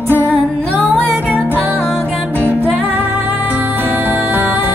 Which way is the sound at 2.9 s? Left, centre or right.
Right.